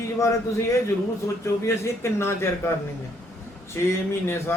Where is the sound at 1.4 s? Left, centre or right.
Left.